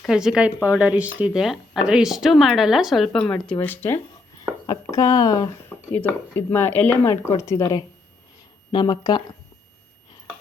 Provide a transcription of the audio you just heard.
ಕರ್ಜಿಕಾಯಿ powder ಇಷ್ಟಿದೆ, ಆದರೆ ಇಷ್ಟು ಮಾಡಲ್ಲ, ಸ್ವಲ್ಪ ಮಾಡ್ತೀವಷ್ಟೇ. ಅಕ್ಕ ಇದು ಎಲೆ ಮಾಡಿಕೊಡ್ತಿದ್ದಾರೆ ನಮ್ಮಕ್ಕ.